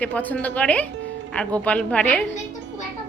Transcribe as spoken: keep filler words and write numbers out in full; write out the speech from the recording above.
পছন্দ করে। আর গোপাল ভাঁড়ের দেখতে খুব একটা।